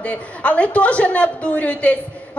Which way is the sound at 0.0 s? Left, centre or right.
Left.